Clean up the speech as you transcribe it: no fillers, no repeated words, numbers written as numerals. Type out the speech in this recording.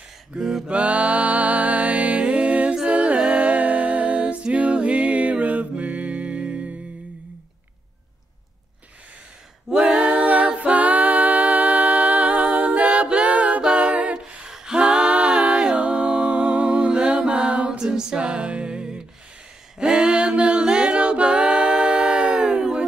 Goodbye is the last you'll hear of me. Well, I found a bluebird high on the mountainside, and the little bird.